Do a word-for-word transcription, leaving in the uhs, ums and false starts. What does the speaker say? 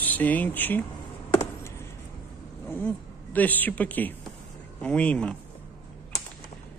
Eficiente, um desse tipo aqui, um imã.